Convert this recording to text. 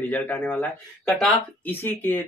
Result आने वाला है। कट ऑफ इसी के।